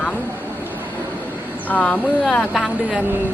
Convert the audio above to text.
เมื่อกลางเดือน